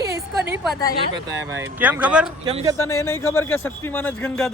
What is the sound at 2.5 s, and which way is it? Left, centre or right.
Speech, centre.